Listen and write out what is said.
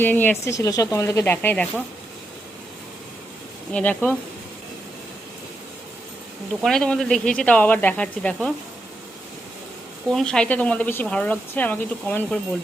কিনে নিয়ে এসছে, সেগুলো সব তোমাদেরকে দেখাই। দেখো, এ দেখো, দোকানে তোমাদের দেখিয়েছি, তাও আবার দেখাচ্ছি। দেখো কোন শাড়িটা তোমাদের বেশি ভালো লাগছে আমাকে একটু কমেন্ট করে বলবে।